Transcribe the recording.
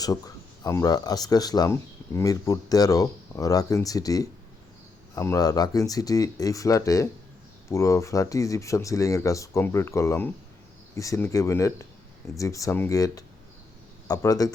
দর্শক, আমরা আজকে আসলাম মিরপুর 13 রাকিন সিটি। আমরা রাকিন সিটি এই ফ্ল্যাটে পুরো ফ্ল্যাটই জিপসাম সিলিংয়ের কাজ কমপ্লিট করলাম। Kitchen cabinet, gypsum gate আপনারা দেখতে।